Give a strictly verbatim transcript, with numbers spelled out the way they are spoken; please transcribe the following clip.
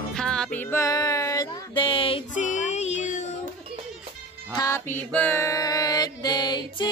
Happy birthday to you. Happy birthday to